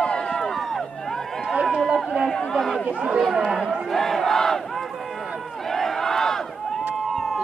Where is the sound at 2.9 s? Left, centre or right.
Right.